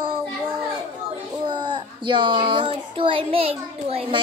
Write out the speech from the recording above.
Yos. Tuai mej tuai.